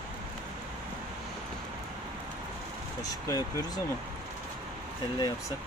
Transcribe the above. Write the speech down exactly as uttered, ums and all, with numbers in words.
Kaşıkla yapıyoruz ama elle yapsak.